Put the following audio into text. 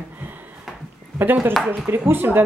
Пойдем тоже, Сережа, перекусим, да?